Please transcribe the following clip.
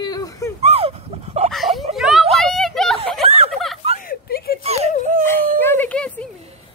Yo, what are you doing? Pikachu! Yo, they can't see me.